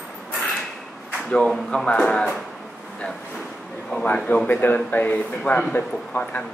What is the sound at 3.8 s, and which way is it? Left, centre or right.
Speech, centre.